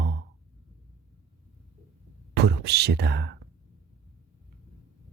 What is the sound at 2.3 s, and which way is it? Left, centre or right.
Speech, right.